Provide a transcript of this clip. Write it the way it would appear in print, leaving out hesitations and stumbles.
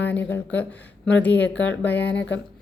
മൃതിയേക്കാൾ ഭയാനകം.